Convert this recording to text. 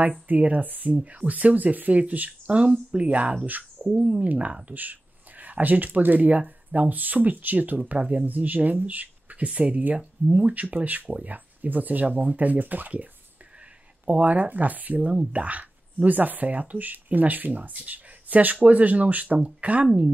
Vai ter assim os seus efeitos ampliados, culminados. A gente poderia dar um subtítulo para Vênus em Gêmeos, que seria múltipla escolha. E vocês já vão entender por quê. Hora da fila andar nos afetos e nas finanças. Se as coisas não estão caminhando,